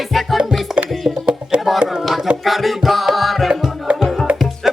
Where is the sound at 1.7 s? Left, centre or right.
Centre.